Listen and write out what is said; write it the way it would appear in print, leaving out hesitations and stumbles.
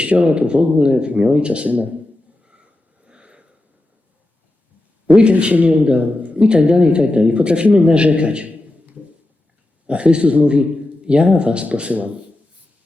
Kościoła to w ogóle w imię Ojca, Syna. Weekend się nie udał i tak dalej, i tak dalej. Potrafimy narzekać. A Chrystus mówi, ja was posyłam.